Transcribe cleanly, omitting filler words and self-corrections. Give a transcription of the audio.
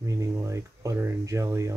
Meaning like butter and jelly.